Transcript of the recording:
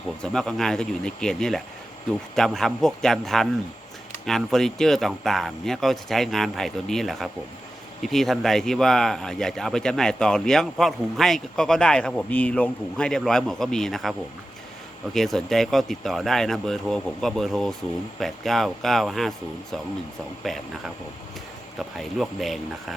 ผมส่วนมากก็งานก็อยู่ในเกณฑ์นี่แหละอยู่จำทำพวกจันทัน งานเฟอร์นิเจอร์ต่างๆเนี่ยก็จะใช้งานไผ่ตัวนี้แหละครับผม พี่ๆท่านใดที่ว่าอยากจะเอาไปจำหน่ายต่อเลี้ยงเพาะถุงให้ก็ได้ครับผมมีลงถุงให้เรียบร้อยหมดก็มีนะครับผม โอเคสนใจก็ติดต่อได้นะเบอร์โทรผมก็เบอร์โทร 0899502128 นะครับผม กับไผ่ลวกแดงนะครับ